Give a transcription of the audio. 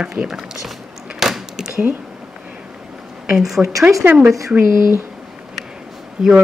Roughly about. Okay, and for choice number 3, your